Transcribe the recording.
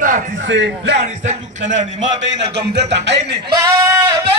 Tá a ti ṣe láàrin ìṣẹ́jú kan náà ni má bẹ́ẹ̀ na gọ̀mùdẹ́ta ẹ̀yìn. ما.